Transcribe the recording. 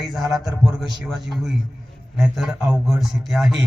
झाला तर पोरग शिवाजी होईल, नाहीतर अवघड स्थिती आहे.